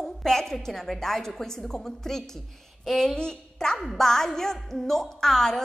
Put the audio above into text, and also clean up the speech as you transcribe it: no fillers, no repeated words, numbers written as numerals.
O Patrick, na verdade, conhecido como Trick, ele trabalha no Haras.